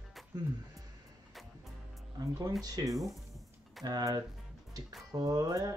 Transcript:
I'm going to declare.